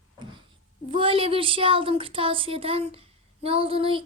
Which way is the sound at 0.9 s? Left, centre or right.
Centre.